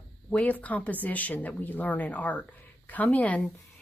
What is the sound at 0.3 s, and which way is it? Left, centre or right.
A woman's voice, left.